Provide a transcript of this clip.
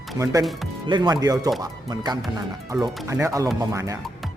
เหมือนเป็นเล่นวันเดียวจบอะเหมือนการพนันอะอารมณ์อันเนี้ยอารมณ์ประมาณเนี้ย